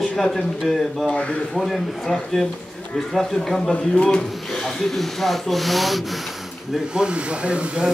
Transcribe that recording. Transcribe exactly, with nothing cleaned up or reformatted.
השקעתם בטלפונים, הצלחתם, והצלחתם גם בדיור, עשיתם צעד טוב מאוד לכל אזרחי מדינת.